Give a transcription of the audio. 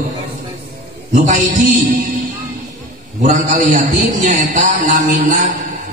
Nu kahiji murangkalih yatim nyaeta namina.